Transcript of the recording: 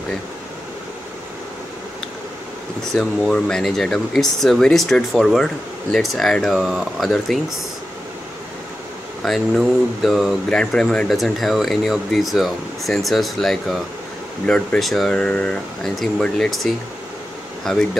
Okay, it's a more manage item. It's very straightforward. Let's add other things. I know the GrandPrime doesn't have any of these sensors like blood pressure, anything, but let's see how it